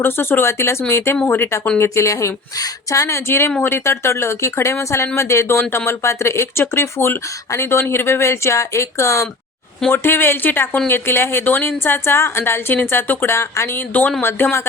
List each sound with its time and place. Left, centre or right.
0.0 s speech: left
1.8 s speech: left